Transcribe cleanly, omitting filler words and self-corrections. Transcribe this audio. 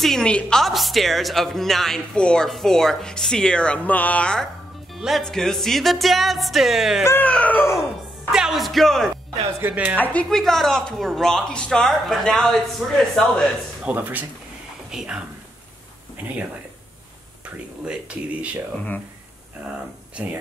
Seen the upstairs of 944 Sierra Mar. Let's go see the downstairs. Boom! That was good. That was good, man. I think we got off to a rocky start, but now we're gonna sell this. Hold on for a second. Hey, I know you have like a pretty lit TV show. Is any